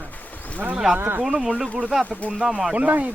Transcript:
நீ அத்தை கூணு முள்ளு கொடுத்தா அத்தை கூணு தான் மாட்டோம்.